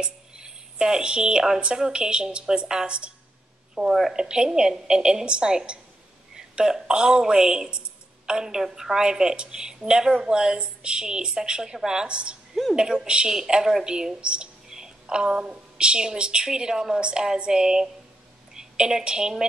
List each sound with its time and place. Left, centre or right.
0.0 s a woman's voice: centre